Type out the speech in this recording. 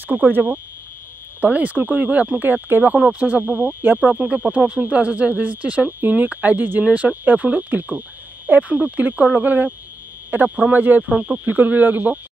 Scroll কৰি যাব। তললৈ স্ক্ৰল কৰি গৈ আপোনালোকে ইয়াত কেইবাখনো অপশ্যন চাব পাব। ইয়াৰ পৰা আপোনালোকে প্ৰথম অপশ্যনটো আছে যে registration unique ID generation, এই অপশ্যনটোত ক্লিক কৰিব। এই অপশ্যনটোত ক্লিক কৰাৰ লগে লগে এটা ফৰ্ম আহি যাব। এই ফৰ্মটো ফিল কৰিব লাগিব।